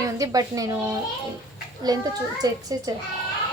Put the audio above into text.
ఉంది. బట్ నేను length check.